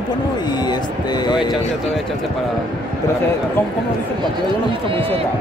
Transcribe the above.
¿No? Y Todavía hay chance para Pero, o sea, ¿cómo viste el partido? Yo lo he visto muy cerrado.